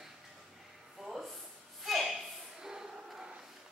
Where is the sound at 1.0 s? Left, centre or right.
Centre.